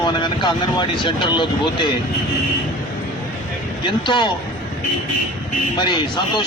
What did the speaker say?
మనం కనుక అంగన్వాడీ సెంటర్లోకి పోతే ఎంతో మరి సంతోష.